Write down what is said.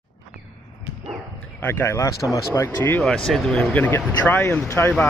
Okay, last time I spoke to you, I said that we were going to get the tray and the towbar